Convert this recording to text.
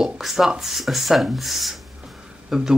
That's a sense of the